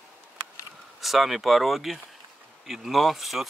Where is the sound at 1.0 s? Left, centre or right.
Centre.